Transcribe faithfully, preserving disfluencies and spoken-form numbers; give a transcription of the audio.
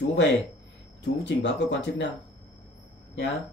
Chú về chú trình báo cơ quan chức năng nhá.